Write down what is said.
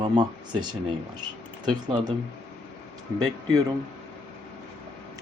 Seçeneği var. Tıkladım. Bekliyorum.